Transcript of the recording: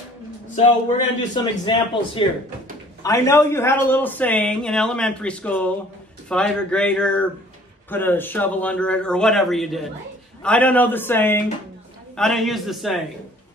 So we're going to do some examples here. I know you had a little saying in elementary school, 5 or greater, put a shovel under it, or whatever you did. I don't know the saying. I don't use the saying.